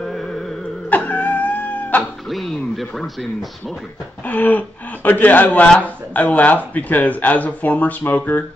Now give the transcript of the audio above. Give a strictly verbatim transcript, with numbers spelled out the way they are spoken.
The clean difference in smoking. Okay, I laugh. I laugh because as a former smoker,